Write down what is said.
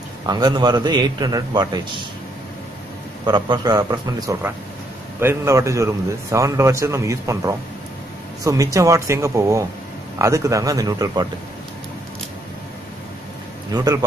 அங்கேருந்து வர்றது 800 வாட்டேஜ். இப்போ அப்ராக்சிமேட்லி சொல்கிறேன். 800 வாட்டேஜ் வரும்போது 700 வாட்ஸ் நம்ம யூஸ் பண்ணுறோம். ஸோ மிச்சம் வாட்ஸ் எங்கே போவோம்? அதுக்கு தாங்க அந்த நியூட்ரல் பார்ட்டு.